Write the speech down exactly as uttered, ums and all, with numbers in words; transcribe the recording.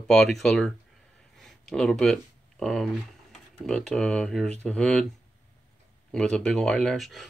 Body color a little bit. Um, but uh, here's the hood with a big old eyelash.